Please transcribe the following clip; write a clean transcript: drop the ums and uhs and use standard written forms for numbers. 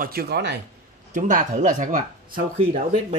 Chưa có này, chúng ta thử là sao các bạn? Sau khi đã update.